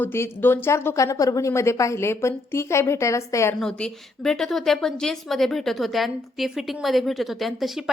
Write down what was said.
होती. दोन चार दुकानं परभणीमध्ये पाहिले, पण ती काय भेटायलाच तयार नव्हती. भेटत होत्या पण जीन्समध्ये भेटत होत्या आणि ते फिटिंगमध्ये भेटत होत्या आणि तशी.